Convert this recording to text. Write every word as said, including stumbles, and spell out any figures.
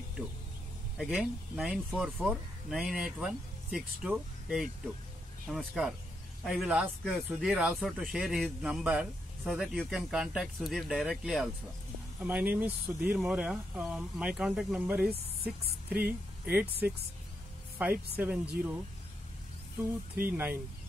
Two. Again, nine four four nine eight one six two eight two. Namaskar. I will ask uh, Sudhir also to share his number so that you can contact Sudhir directly also. Uh, My name is Sudhir Maurya. Um, my contact number is six three eight six five seven zero two three nine.